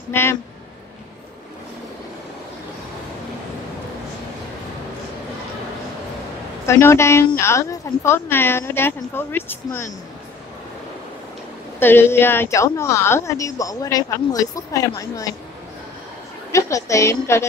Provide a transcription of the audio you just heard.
Nam. Rồi Nô đang ở thành phố nào? Nô đang ở thành phố Richmond. Từ chỗ Nô ở đi bộ qua đây khoảng 10 phút thôi à mọi người. Rất là tiện. Rồi.